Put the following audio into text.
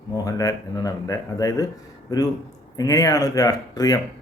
മോഹൻലാൽ എന്ന നടന്റെ, അതായത് ഒരു എങ്ങനെയാണ് ഒരു രാഷ്ട്രീയം